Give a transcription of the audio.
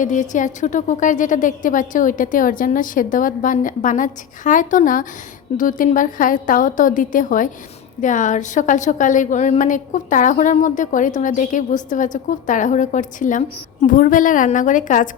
দিয়েছি। আর ছোটো কুকার যেটা দেখতে পাচ্ছ ওইটাতে ওর জন্য সেদ্ধ ভাত বানাচ্ছি। খায় তো না, 2-3 বার খায়, তাও তো দিতে হয়। আর সকাল সকালে মানে খুব তাড়াহুড়ার মধ্যে করি, তোমরা দেখেই বুঝতে পারছো খুব তাড়াহুড়ো করছিলাম। ভোরবেলা রান্নাঘরে কাজ।